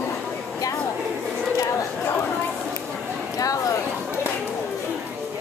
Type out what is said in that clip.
Gallop. Gallop. Gallop.